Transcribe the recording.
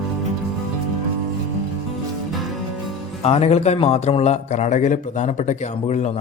ആനകൾക്കായി മാത്രമുള്ള കർണാടകയിലെ പ്രധാനപ്പെട്ട ക്യാമ്പുകളിലൊന്നാണ്.